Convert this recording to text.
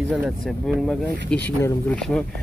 Izolyatsiya bo'lmagan, eshiklarimiz ручной.